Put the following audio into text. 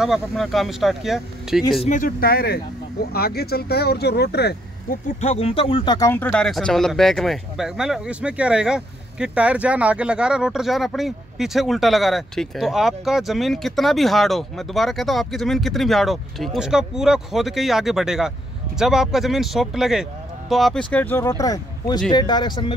अब आप अपना काम स्टार्ट किया। ठीक है। इसमें जो टायर है वो आगे चलता है और जो रोटर है वो पुट्ठा घूमता उल्टा काउंटर डायरेक्शन। अच्छा, मतलब बैक में। मतलब इसमें क्या रहेगा कि टायर जान आगे लगा रहा है, रोटर जान अपनी पीछे उल्टा लगा रहा है। ठीक है। तो आपका जमीन कितना भी हार्ड हो, मैं दोबारा कहता हूँ, आपकी जमीन कितनी भी हार्ड हो, उसका पूरा खोद के ही आगे बढ़ेगा। जब आपका जमीन सॉफ्ट लगे तो आप इसके जो रोटर है वो स्ट्रेट डायरेक्शन में।